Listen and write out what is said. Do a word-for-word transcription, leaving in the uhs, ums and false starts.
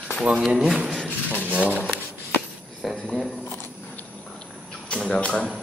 Wangiannya, Allah, konsistensinya cukup menegangkan.